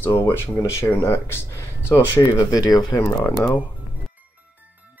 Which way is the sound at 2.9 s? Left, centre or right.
Left.